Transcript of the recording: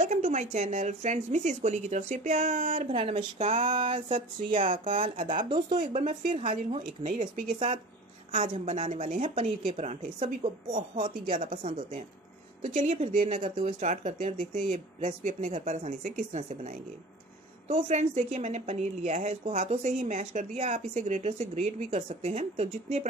Welcome to my channel friends, Mrs Kohli की तरफ से प्यार भरा नमस्कार, सत श्री अकाल, आदाब। दोस्तों एक बार मैं फिर हाजिर हूँ एक नई रेसिपी के साथ। आज हम बनाने वाले हैं पनीर के परांठे, सभी को बहुत ही ज़्यादा पसंद होते हैं। तो चलिए फिर देर न करते हुए स्टार्ट करते हैं और देखते हैं ये रेसिपी अपने घर पर आसानी से किस तरह से बनाएंगे। तो फ्रेंड्स देखिए, मैंने पनीर लिया है, इसको हाथों से ही मैश कर दिया। आप इसे ग्रेटर से ग्रेट भी कर सकते हैं। तो जितने